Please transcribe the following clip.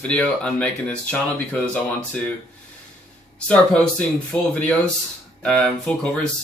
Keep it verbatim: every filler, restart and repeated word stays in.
Video and making this channel because I want to start posting full videos, um, full covers.